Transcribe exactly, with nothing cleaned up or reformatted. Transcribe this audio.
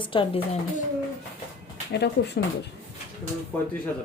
Star ডিজাইনের, এটা খুব সুন্দর। পঁয়ত্রিশ হাজার।